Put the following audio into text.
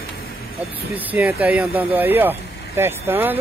Autossuficiente aí andando aí, ó. Testando.